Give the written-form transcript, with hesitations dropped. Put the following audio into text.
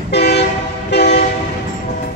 (no speech)